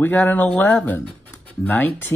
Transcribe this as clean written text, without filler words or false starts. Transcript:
We got an 11, 19.